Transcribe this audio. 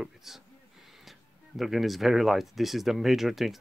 The gun is very light. This is the major thing.